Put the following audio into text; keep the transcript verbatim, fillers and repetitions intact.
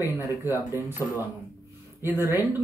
Pain இருக்குது அப்படின்னு சொல்லுவாங்க. இது ரெண்டு.